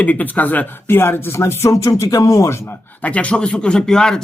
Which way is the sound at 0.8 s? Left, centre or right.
Left.